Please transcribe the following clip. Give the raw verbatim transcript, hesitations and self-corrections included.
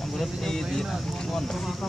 រត់អីទៀតងន់។